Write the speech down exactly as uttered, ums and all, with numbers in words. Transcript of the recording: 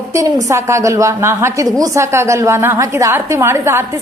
ಭಕ್ತಿ ನಿಮ್ಗೆ ಸಾಕಾಗಲ್ವಾ? ನಾ ಹಾಕಿದ ಹೂ ಸಾಕಾಗಲ್ವಾ? ನಾ ಹಾಕಿದ ಆರತಿ ಮಾಡಿದ ಆರತಿ.